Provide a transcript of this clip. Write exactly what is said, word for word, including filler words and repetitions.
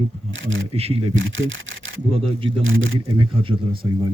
E, eşiyle birlikte burada ciddi anlamda bir emek harcadılar Sayın Valim.